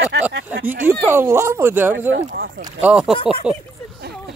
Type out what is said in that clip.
You fell in love with them. I fell off of them. Oh.